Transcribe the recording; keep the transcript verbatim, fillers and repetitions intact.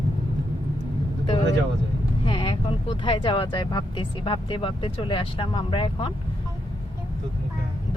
তো কোথায় যাওয়া যায়? হ্যাঁ, এখন কোথায় যাওয়া যায় ভাবতেছি, ভাবতে ভাবতে চলে আসলাম আমরা এখন দুধমুখে।